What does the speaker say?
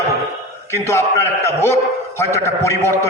কিন্তু আপনার একটা ভোট হয়তো একটা পরিবর্তন।